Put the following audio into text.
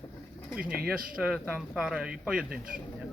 Później jeszcze tam parę i pojedynczo, nie?